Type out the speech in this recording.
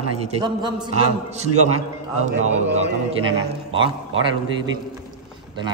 Này gì chị? Gom gom xin gom. À, xin gom hả? Rồi rồi, cảm ơn chị này nè. Bỏ ra luôn đi Bin. Đây nè.